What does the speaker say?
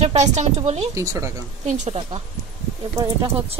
এটার প্রাইসটা আমি একটু বলি, 300 টাকা। 300 টাকা। এরপর এটা হচ্ছে।